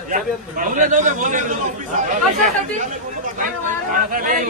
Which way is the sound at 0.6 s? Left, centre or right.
Right.